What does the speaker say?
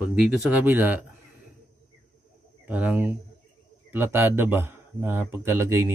Pag dito sa kabila, parang platada ba na pagkalagay.